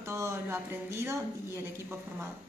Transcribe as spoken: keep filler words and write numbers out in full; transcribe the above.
Todo lo aprendido y el equipo formado.